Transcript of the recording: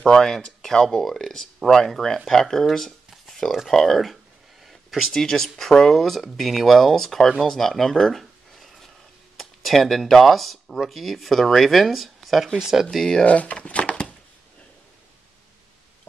Bryant, Cowboys. Ryan Grant, Packers, filler card. Prestigious Pros, Beanie Wells, Cardinals, not numbered. Tandon Doss, rookie for the Ravens. Is that who we said the...